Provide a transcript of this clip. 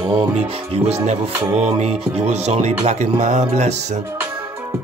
On me, you was never for me. You was only blocking my blessing.